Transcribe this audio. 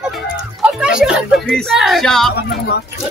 Of course, you have to Chris prepare. Siya.